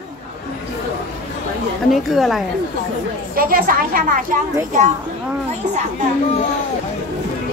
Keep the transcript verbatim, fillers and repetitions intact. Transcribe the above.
อันนี้คืออะไรอ่ะ 姐姐上一下嘛，香这个可以上的。